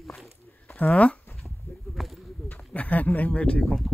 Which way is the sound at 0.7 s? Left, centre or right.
Left.